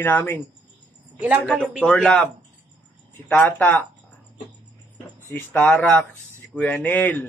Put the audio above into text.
Namin. Sila Ilang kayo Dr. Lab, si Tata, si Starax, si Kuya Neil.